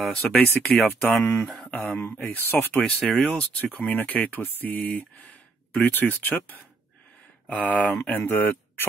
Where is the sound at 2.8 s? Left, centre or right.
Centre.